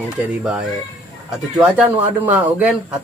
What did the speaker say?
Jadi bae. Atuh cuaca nu adem mah ogen.